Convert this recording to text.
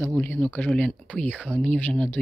Зову Лену, кажу: "Лен, поїхали, мені вже надоїло".